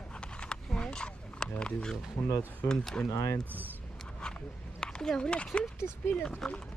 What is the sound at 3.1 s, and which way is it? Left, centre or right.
Speech, left.